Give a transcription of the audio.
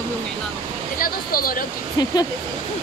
Un helado. Helado Todoroki.